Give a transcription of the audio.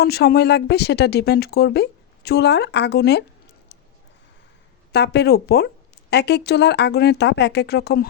সময় লাগবে সেটা ডিপেন্ড করবে চুলার আগুনের তাপের ওপর। এক এক চুলার আগুনের তাপ এক এক রকম।